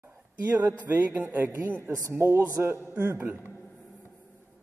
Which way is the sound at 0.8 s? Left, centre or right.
Right.